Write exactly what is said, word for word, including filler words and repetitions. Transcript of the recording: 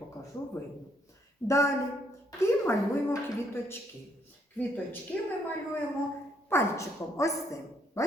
Покажу, видно. Далі і малюємо квіточки. Квіточки ми малюємо пальчиком ось цим.